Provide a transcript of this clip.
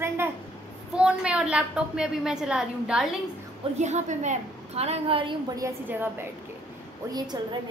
Friend है। Phone में और लैपटॉप में अभी मैं चला रही हूँ डार्लिंग्स, और यहाँ पे मैं खाना खा रही हूँ बढ़िया सी जगह बैठ के, और ये चल रहा है।